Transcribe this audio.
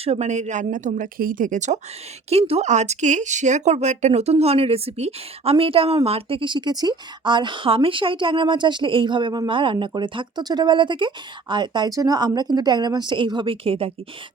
মানে রান্না তোমরা খেয়েই থেকেছো, কিন্তু আজকে শেয়ার করবো একটা নতুন ধরনের রেসিপি। আমি এটা আমার মার থেকে শিখেছি। আর হামেশাই ট্যাংরা মাছ আসলে এইভাবে আমার মা রান্না করে থাকতো ছোটোবেলা থেকে, আর তাই জন্য আমরা কিন্তু ট্যাংরা মাছটা এইভাবেই খেয়ে থাকি।